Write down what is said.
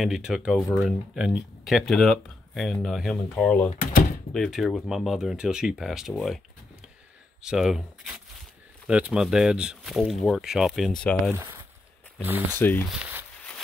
Andy took over and kept it up, and him and Carla lived here with my mother until she passed away. So that's my dad's old workshop inside, and you can see.